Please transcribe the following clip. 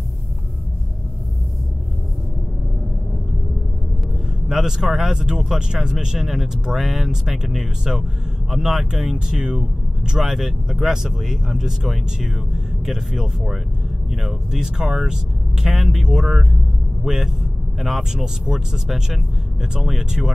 Now this car has a dual clutch transmission and it's brand spanking new, so I'm not going to drive it aggressively. I'm just going to get a feel for it. You know, these cars can be ordered with an optional sports suspension. It's only a 200.